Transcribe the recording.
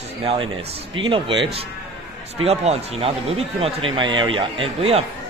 Smelliness. Speaking of which, speaking of Palutena, the movie came out today in my area, and Liam,